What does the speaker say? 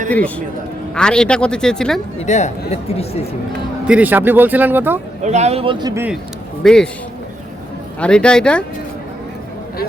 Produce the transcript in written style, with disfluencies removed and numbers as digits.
30। আর এটা কত চেয়েছিলেন? এটা 30 চেয়েছি। 30। আপনি বলছিলেন কত? আমি বলছি 20। 20। আর এটা? এটা?